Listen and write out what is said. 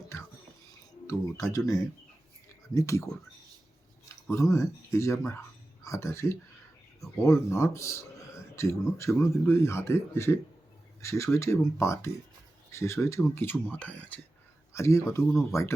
হবে। তো তার জন্যে আপনি কী করবেন? প্রথমে এই যে আপনার হাত আছে, অল নার্ভস যেগুলো, সেগুলো কিন্তু এই হাতে এসে শেষ হয়েছে এবং পাতে শেষ হয়েছে এবং কিছু মাথায় আছে। আজকে কতগুলো ভাইটাল।